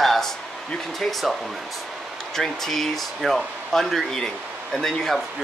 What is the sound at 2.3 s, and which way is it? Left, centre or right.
Speech, centre.